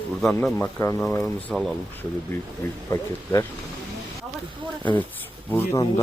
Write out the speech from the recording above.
Buradan da makarnalarımızı alalım. Şöyle büyük büyük paketler. Evet, buradan da.